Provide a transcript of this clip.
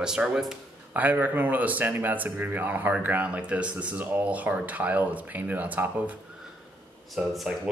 I start with. I highly recommend one of those standing mats if you're gonna be on hard ground like this. This is all hard tile that's painted on top of. So it's like